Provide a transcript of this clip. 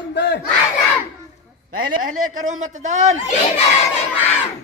पहले पहले करो मतदान।